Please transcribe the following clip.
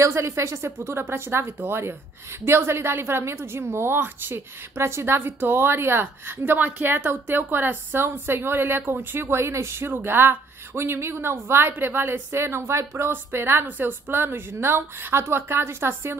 Deus, ele fecha a sepultura para te dar vitória. Deus, ele dá livramento de morte para te dar vitória. Então aquieta o teu coração, Senhor, ele é contigo aí neste lugar. O inimigo não vai prevalecer, não vai prosperar nos seus planos, não. A tua casa está sendo